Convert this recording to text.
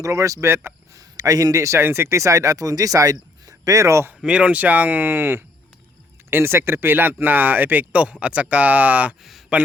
Growers Bet ay hindi siya insecticide at fungicide, pero meron siyang insect repellent na epekto at saka.